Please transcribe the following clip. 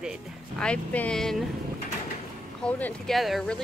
I've been holding it together really